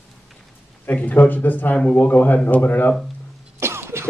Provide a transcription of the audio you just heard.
Thank you, Coach. At this time, we will go ahead and open it up.